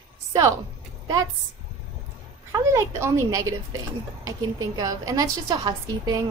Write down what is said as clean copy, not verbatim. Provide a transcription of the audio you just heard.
So that's probably like the only negative thing I can think of, and that's just a Husky thing.